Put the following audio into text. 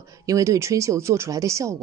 因为对春秀做出来的效果。